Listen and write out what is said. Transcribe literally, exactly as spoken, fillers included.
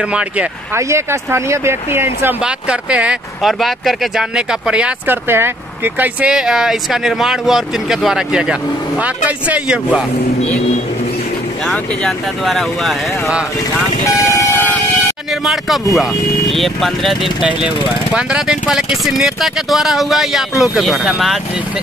निर्माण किया है। आइए एक स्थानीय व्यक्ति है, इनसे हम बात करते हैं और बात करके जानने का प्रयास करते हैं कि कैसे इसका निर्माण हुआ और किनके द्वारा किया गया। आ, कैसे ये हुआ? ये गांव के जनता द्वारा हुआ है। और गांव के निर्माण कब हुआ? ये पंद्रह दिन पहले हुआ है। पंद्रह दिन पहले किसी नेता के द्वारा हुआ या आप लोग के द्वारा? समाज।